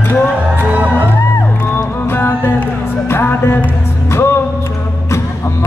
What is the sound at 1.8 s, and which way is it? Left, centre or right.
Music, left.